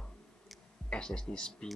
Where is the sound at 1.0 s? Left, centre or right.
Centre.